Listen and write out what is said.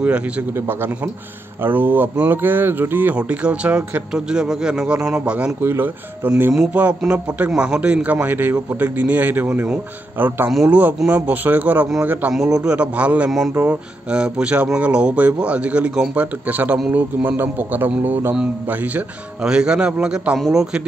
কৰি ৰাখিছে গোটেই বাগানখন। আৰু আপোনালোকে যদি হৰ্টিকালচাৰৰ ক্ষেত্ৰত যদি আপোনালোকে এনেকুৱা ধৰণৰ বাগান কৰি লয়, তো নেমুৰ পৰা আপোনাৰ প্ৰত্যেক মাহতে ইনকাম আহি থাকিব, প্ৰত্যেক দিনেই আহি থাকিব নেমু। আৰু তামোলো আপোনাৰ বছৰেকত আপোনালোকে তামোলতো এটা ভাল এমাউণ্টৰ পইচা আপোনালোকে ল'ব পাৰিব। আজিকালি গম পায় কেঁচা তামোলো কিমান দাম, পকা তামোলো দাম বাঢ়িছে। আৰু সেইকাৰণে আপোনালোকে তামোলৰ খেতি।